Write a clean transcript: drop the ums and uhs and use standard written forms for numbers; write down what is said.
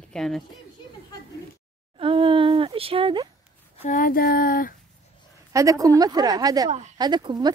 كانت. إيش هذا؟ هذا كمثرى. هذا كمثرى.